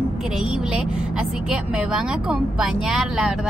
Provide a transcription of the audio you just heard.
Increíble, así que me van a acompañar, la verdad.